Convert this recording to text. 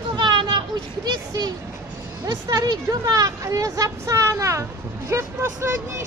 Už kdysi ve starých dobách a je zapsána, že v poslední